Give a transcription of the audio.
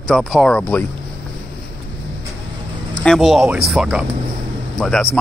up horribly and will always fuck up. But that's